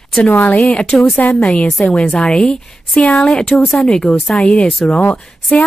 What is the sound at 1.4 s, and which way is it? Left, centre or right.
Speech, left.